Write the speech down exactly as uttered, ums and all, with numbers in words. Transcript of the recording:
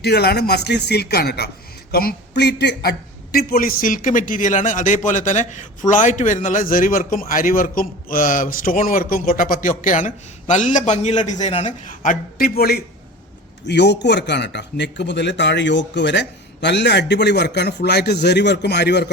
കളാണ്. മസ്ലിൻ സിൽക്കാണ് കേട്ടോ. കംപ്ലീറ്റ് അടിപൊളി സിൽക്ക് മെറ്റീരിയലാണ്. അതേപോലെ തന്നെ ഫുള്ളായിട്ട് വരുന്നുള്ള ജെറി വർക്കും അരി വർക്കും സ്റ്റോൺ വർക്കും കൊട്ടപ്പത്തി ഒക്കെയാണ്. നല്ല ഭംഗിയുള്ള ഡിസൈനാണ്. അടിപൊളി യോക്ക് വർക്കാണ് കേട്ടോ. നെക്ക് മുതൽ താഴെ യോക്ക് വരെ നല്ല അടിപൊളി വർക്കാണ്. ഫുള്ളായിട്ട് ജെറി വർക്കും അരി വർക്കും.